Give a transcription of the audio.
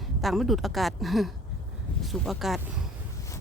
ต่างไม่ดูดอากาศ สูบอากาศ